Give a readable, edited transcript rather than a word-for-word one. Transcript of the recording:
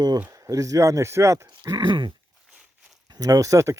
Різдвяних свят. Все-таки.